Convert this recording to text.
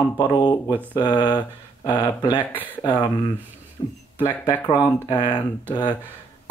Bottle with black background and.